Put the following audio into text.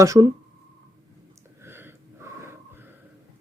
আসুন।